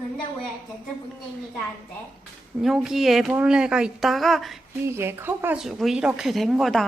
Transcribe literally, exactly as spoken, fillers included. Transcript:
근데 왜 제트분쟁이가 안 돼? 여기 애벌레가 있다가 이게 커가지고 이렇게 된 거다.